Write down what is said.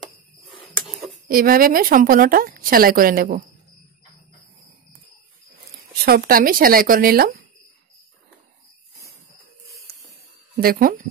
এইভাবে আমি সম্পূর্ণটা সেলাই করে নেব। সবটা আমি সেলাই করে নিলাম। দেখুন।